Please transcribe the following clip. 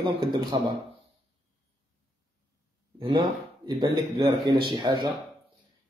مكذب الخبر. هنا يبان لك بلي راه كاينه شي حاجة.